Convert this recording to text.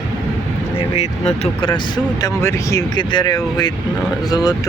Не видно ту красу, там верхівки дерев видно, золоту.